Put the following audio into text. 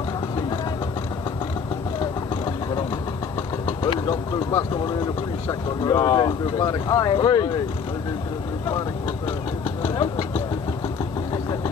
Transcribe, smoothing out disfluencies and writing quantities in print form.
Dat is natuurlijk best nog een hele goede sector. Ja. Het park. Hoi. Hoi. Het park.